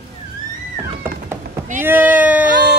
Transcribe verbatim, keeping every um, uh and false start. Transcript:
ये।